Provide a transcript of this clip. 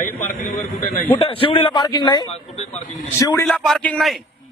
Parking वगैरे कुठे नाही. कुठे? शिवडीला पार्किंग नाही? कुठे पार्किंग नाही. शिवडीला पार्किंग नाही.